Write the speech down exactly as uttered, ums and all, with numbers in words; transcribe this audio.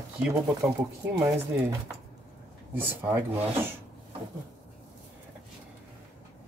Aqui eu vou botar um pouquinho mais de, de esfagno, acho. Opa.